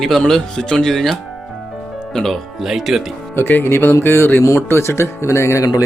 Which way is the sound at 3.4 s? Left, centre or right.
Left.